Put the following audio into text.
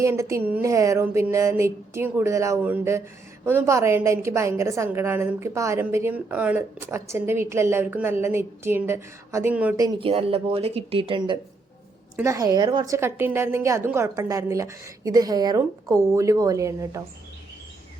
എന്റെ തിന്ന ഹെയറും പിന്നെ നെറ്റിയും കൂടുതലാവുകൊണ്ട് ഒന്നും പറയണ്ട, എനിക്ക് ഭയങ്കര സങ്കടമാണ്. നമുക്ക് പാരമ്പര്യം ആണ്, അച്ഛന്റെ വീട്ടിലെല്ലാവർക്കും നല്ല നെറ്റിയുണ്ട്, അതിങ്ങോട്ട് എനിക്ക് നല്ലപോലെ കിട്ടിയിട്ടുണ്ട്. എന്നാൽ ഹെയർ കുറച്ച് കട്ടി ഉണ്ടായിരുന്നെങ്കിൽ അതും കുഴപ്പമുണ്ടായിരുന്നില്ല. ഇത് ഹെയറും കോല് പോലെയാണ് കേട്ടോ.